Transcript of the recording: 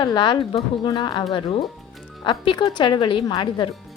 ಲಾಲ್ ಬಹುಗುಣ ಅವರು ಅಪ್ಪಿಕೋ ಚಳವಳಿ ಮಾಡಿದರು.